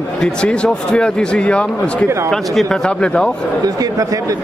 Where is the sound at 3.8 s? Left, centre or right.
Right.